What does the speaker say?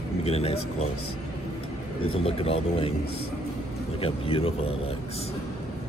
Let me get it nice and close. There's a look at all the wings. Look how beautiful it looks.